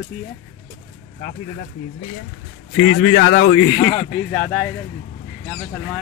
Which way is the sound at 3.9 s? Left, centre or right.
Centre.